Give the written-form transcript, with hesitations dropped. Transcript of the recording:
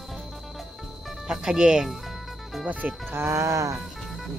ผักขะแยง ถือว่าเสร็จค่ะ